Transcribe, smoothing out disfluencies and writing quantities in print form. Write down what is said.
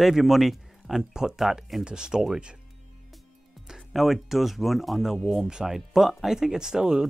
Save your money and put that into storage. Now it does run on the warm side, but I think it's still a little